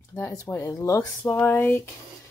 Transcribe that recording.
That is what it looks like.